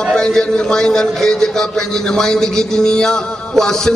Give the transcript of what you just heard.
پنهنجن نمائندن کي جيڪا پنهنجي نمائندگي ڏني آ، اها.